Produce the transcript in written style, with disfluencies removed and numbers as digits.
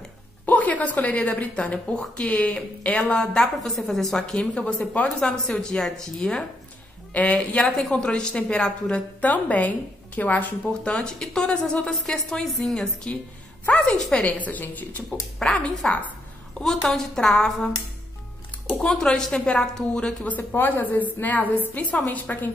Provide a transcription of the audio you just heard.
Por que que eu escolheria da Britânia? Porque ela dá pra você fazer sua química, você pode usar no seu dia a dia, e ela tem controle de temperatura também, que eu acho importante, e todas as outras questõezinhas que fazem diferença, gente. Tipo, pra mim faz. O botão de trava, o controle de temperatura, que você pode, às vezes, né, às vezes, principalmente pra quem